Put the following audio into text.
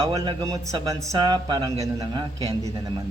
Bawal na gamot sa bansa, parang gano'n na nga, candy na naman.